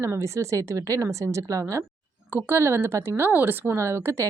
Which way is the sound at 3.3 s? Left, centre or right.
Right.